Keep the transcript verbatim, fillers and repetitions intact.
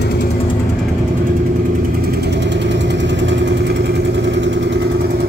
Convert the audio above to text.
(no speech)